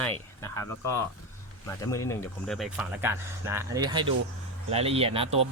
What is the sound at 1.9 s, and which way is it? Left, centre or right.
Speech, centre.